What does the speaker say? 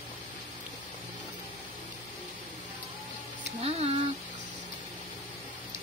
Snacks.